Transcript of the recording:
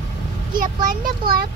Yapanda.